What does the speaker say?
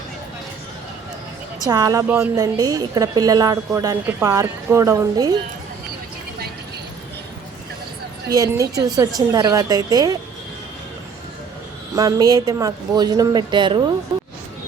చాలా బాగుందండి. ఇక్కడ పిల్లలు ఆడుకోవడానికి పార్క్ కూడా ఉంది. ఇవన్నీ చూసి వచ్చిన తర్వాత అయితే మమ్మీ అయితే మాకు భోజనం పెట్టారు.